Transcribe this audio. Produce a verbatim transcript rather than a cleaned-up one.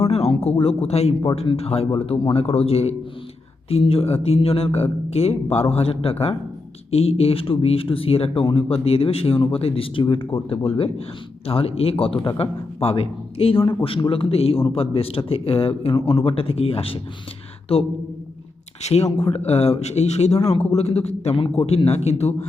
ধরনের অঙ্কগুলো কোথায় ইম্পর্টেন্ট হয় বলো তো? মনে করো যে তিনজন তিনজনের কে বারো হাজার টাকা এই A is to B is to C এর একটা অনুপাত দিয়ে দেবে, সেই অনুপাতে ডিস্ট্রিবিউট করতে বলবে, তাহলে এ কত টাকা পাবে? এই ধরনের কোশ্চেনগুলো কিন্তু এই অনুপাত বেসটা থেকে, অনুপাতটা থেকেই আসে। তো সেই অঙ্ক এই সেই ধরনের অঙ্কগুলো কিন্তু তেমন কঠিন না, কিন্তু।